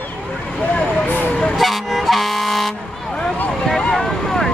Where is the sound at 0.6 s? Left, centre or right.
Left.